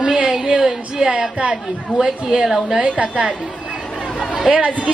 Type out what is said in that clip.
Yenyewe njia ya kadi, huweki hela, unaweka kadi. Hela.